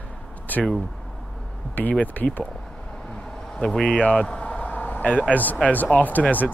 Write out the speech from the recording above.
To be with people. That we are, as often as it